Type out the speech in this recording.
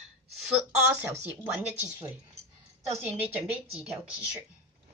12小時換一次水。就是你準備幾條 T 恤。